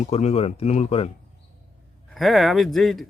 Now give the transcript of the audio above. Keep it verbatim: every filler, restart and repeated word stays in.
কর্মী করেন, তৃণমূল করেন? হ্যাঁ, আমি যেই।